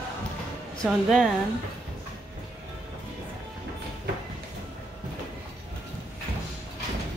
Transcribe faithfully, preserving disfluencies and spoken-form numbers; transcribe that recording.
So and then.